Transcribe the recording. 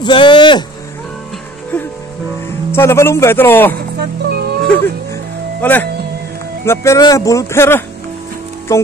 Ve chuan a va lum ve tawh ole na per bul pher.